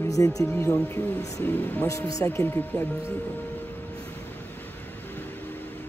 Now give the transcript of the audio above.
Plus intelligent qu'eux. Moi, je trouve ça quelque peu abusé, quoi.